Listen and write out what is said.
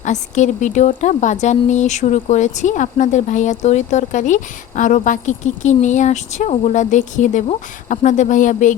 আজকের ভিডিওটা বাজার নিয়ে শুরু করেছি। আপনাদের ভাইয়া তরি তরকারি আরও বাকি কি কি নিয়ে আসছে ওগুলা দেখিয়ে দেব। আপনাদের ভাইয়া বেগ।